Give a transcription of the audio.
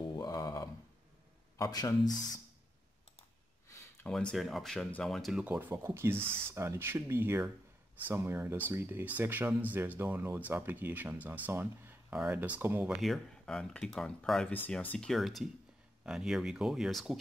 Options. And once you're in options, I want to look out for cookies, and it should be here somewhere. Just read the sections. There's downloads, applications, and so on. All right, just come over here and click on privacy and security, and here we go. Here's cookies.